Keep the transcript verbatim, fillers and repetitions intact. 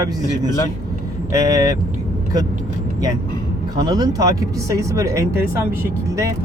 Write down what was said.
Bizi izlediğiniz için. Ee, ka- yani kanalın takipçi sayısı böyle enteresan bir şekilde.